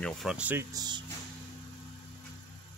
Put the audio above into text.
Front seats.